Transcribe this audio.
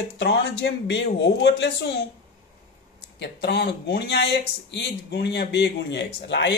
3:2 હોવું એટલે શું? કે 3 ગુણ્યા એક્સ એ જ ગુણ્યા 2 ગુણ્યા એક્સ, એટલે આ.